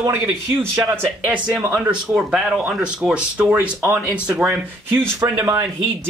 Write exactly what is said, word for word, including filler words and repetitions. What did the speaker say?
I want to give a huge shout out to S M underscore battle underscore stories on Instagram. Huge friend of mine. He